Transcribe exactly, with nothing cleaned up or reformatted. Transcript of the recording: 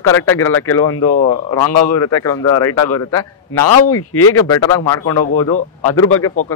Correct ಆಗಿರಲ್ಲ, ಕೆಲವೊಂದು wrong ಆಗು ಇರುತ್ತೆ, ಕೆಲವೊಂದು ರೈಟ್ ಆಗು ಇರುತ್ತೆ. ನಾವು ಹೇಗೆ ಬೆಟರ್ ಆಗಿ ಮಾಡ್ಕೊಂಡು ಹೋಗ್ಬೋದು ಅದ್ರ ಬಗ್ಗೆ ಫೋಕಸ್.